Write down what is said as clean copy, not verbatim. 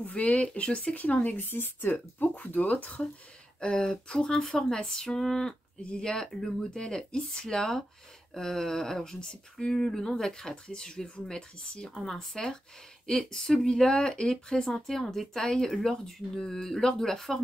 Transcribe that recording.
Je sais qu'il en existe beaucoup d'autres. Pour information, il y a le modèle Isla. Alors je ne sais plus le nom de la créatrice, je vais vous le mettre ici en insert. Et celui-là est présenté en détail lors de la formation.